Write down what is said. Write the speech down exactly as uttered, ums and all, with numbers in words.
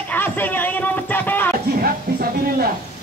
Asing yang ingin memecah belah. Jihad fisabilillah.